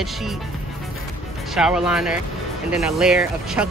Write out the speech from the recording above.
Sheet, shower liner, and then a layer of Chuck.